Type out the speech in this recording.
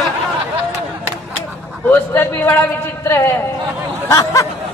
Poster भी बड़ा विचित्र है।